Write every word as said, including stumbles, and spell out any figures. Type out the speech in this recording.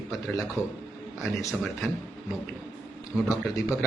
પત્ર લખો અને સમર્થન મોકલો. હું ડૉક્ટર દીપક.